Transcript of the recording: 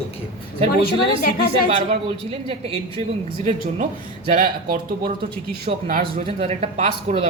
অনেক সময় স্যার বলছিলেন, সিপি স্যার দেখা যায় যে- বারবার বলছিলেন যে একটা এন্ট্রি এবং এক্সিটের জন্য যারা কর্তব্যরত চিকিৎসক, নার্স রয়েছেন, তাদের একটা পাস করে দেওয়া।